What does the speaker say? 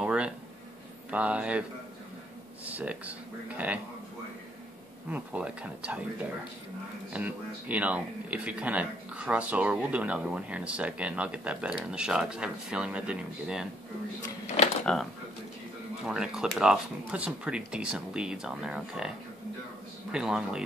Over it. 5, 6. Okay. I'm gonna pull that kind of tight there. And you know, if you kind of cross over, we'll do another one here in a second, and I'll get that better in the shot 'cause I have a feeling that didn't even get in. We're gonna clip it off and put some pretty decent leads on there, okay? Pretty long leads.